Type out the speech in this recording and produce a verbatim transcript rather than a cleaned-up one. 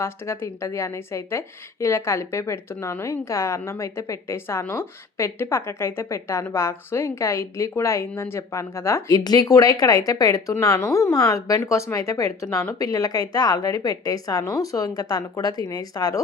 ఫాస్ట్గా తింటది అనేసి అయితే ఇలా కలిపే పెడుతున్నాను. ఇంకా అన్నం అయితే పెట్టేశాను. పెట్టి పక్కకైతే పెట్టాను బాక్స్. ఇంకా ఇడ్లీ కూడా అయిందని చెప్పాను కదా, ఇడ్లీ కూడా ఇక్కడ అయితే పెడుతున్నాను. మా హస్బెండ్ కోసం అయితే పెడుతున్నాను. పిల్లలకైతే ఆల్రెడీ పెట్టేశాను. సో ఇంకా తను కూడా తినేస్తారు.